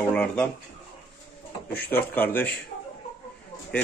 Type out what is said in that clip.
Yavrulardan 3-4 kardeş.